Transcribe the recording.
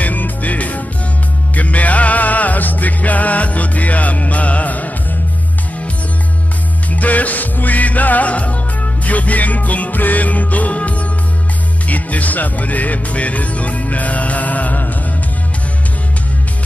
Que me has dejado de amar. Descuida, yo bien comprendo y te sabré perdonar.